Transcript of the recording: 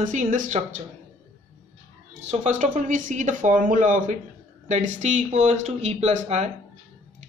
In the structure. So first of all, we see the formula of it, that is T equals to E plus I.